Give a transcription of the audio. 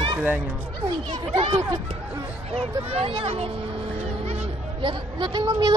Este daño. Le tengo miedo.